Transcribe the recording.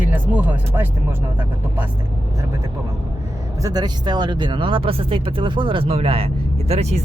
Смуга, ось, бачите, можна отак от попасти, зробити помилку. Оце, до речі, стояла людина. Ну, вона просто стоїть по телефону, розмовляє. І, до речі,